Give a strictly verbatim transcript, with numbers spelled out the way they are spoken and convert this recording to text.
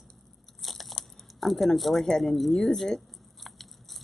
I'm gonna go ahead and use it.